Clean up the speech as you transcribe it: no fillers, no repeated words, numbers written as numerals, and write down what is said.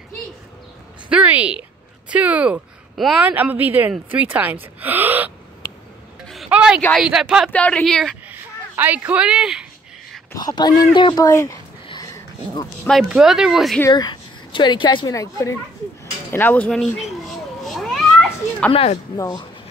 3, 2, 1. I'm gonna be there in 3 times. All right, guys, I popped out of here. I couldn't pop on in there, but my brother was here trying to catch me and I couldn't. And I was running. I'm not, no.